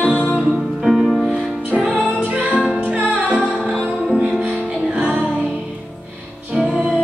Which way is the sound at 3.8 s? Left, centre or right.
Centre.